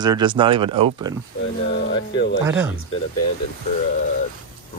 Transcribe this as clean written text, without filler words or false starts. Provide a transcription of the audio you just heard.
They're just not even open. I know. I feel like she's been abandoned for